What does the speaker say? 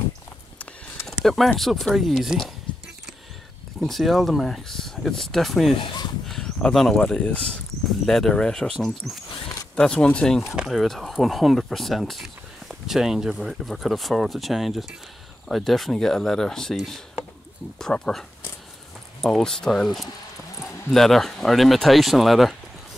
It marks up very easy. You can see all the marks. It's definitely, I don't know what it is, leatherette or something. That's one thing I would 100% change if I could afford to change it. I'd definitely get a leather seat, proper old style leather or imitation leather.